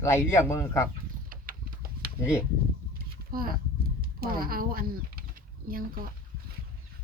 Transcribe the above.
ไล่เรียงมึงครับ นี่ดิ พ่อเอาอัน ยังก็